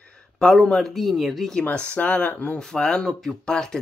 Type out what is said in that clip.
Paolo Maldini e Ricky Massara non faranno più parte